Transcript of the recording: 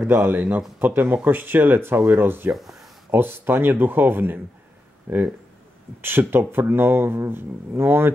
Dalej. No, potem o Kościele cały rozdział, o stanie duchownym. Czy to, no mamy.